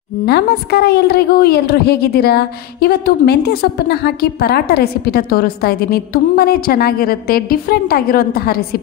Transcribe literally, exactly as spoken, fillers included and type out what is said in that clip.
ನಮಸ್ಕಾರ ಎಲ್ರಿಗೂ, ಎಲ್ಲರೂ ಹೇಗಿದ್ದೀರಾ? ಇವತ್ತು ಮೆಂತ್ಯ ಸೊಪ್ಪನ್ನು ಹಾಕಿ ಪರಾಟ ರೆಸಿಪಿನ ತೋರಿಸ್ತಾ ಇದ್ದೀನಿ. ತುಂಬಾ ಚೆನ್ನಾಗಿರುತ್ತೆ, ಡಿಫ್ರೆಂಟ್ ಆಗಿರುವಂತಹ ರೆಸಿಪಿ.